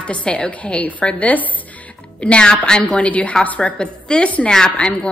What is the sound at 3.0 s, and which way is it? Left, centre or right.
Speech, left.